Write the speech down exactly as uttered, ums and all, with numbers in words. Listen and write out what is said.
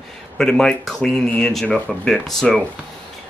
but it might clean the engine up a bit. So.